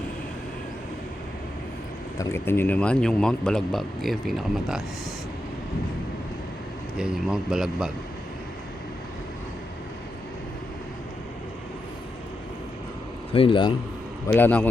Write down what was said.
Kitang-kita nyo naman yung Mount Balagbag. Yan, pinakamataas. Yan yung Mount Balagbag. So yun lang. Wala na akong